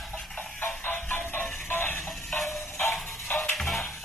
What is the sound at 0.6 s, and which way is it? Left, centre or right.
Music, left.